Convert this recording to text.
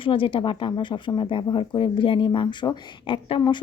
যেটা বাটা আমরা সবসময় ব্যবহার করি বিরিয়ানি মাংস, একটা মশলা।